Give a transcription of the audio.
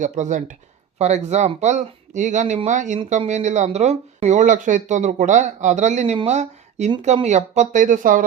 Present. For example, ಈಗ ನಿಮ್ಮ income ಏನಿಲ್ಲ ಅಂದರೂ 7 ಲಕ್ಷ ಇತ್ತು ಅಂದರೂ ಕೂಡ, ಅದರಲ್ಲಿ ನಿಮ್ಮ ಇನ್ಕಮ್ 75,000.